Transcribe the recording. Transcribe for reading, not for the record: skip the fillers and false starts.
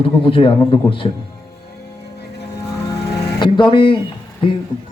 দুর্গাপুজোয় আনন্দ করছেন। কিন্তু আমি